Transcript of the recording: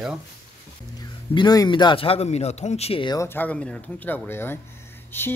민어입니다. 작은 민어 통치예요. 작은 민어를 통치라고 그래요.